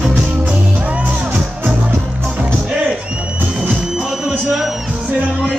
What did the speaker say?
Evet. Halkımızı selamlamayı.